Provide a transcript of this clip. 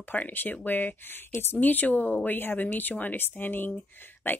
Partnership where it's mutual, where you have a mutual understanding, like.